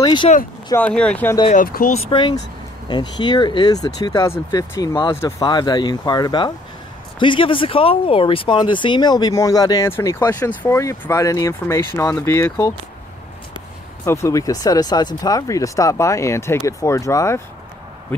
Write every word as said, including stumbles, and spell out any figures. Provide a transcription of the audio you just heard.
Alicia, John here at Hyundai of Cool Springs, and here is the two thousand fifteen Mazda five that you inquired about. Please give us a call or respond to this email. We'll be more than glad to answer any questions for you, provide any information on the vehicle. Hopefully we can set aside some time for you to stop by and take it for a drive. We